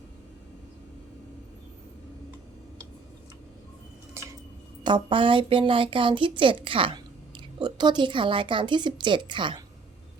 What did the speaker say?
ต่อไปเป็นรายการที่ 7 ค่ะ โทษทีค่ะ รายการที่ 17 ค่ะ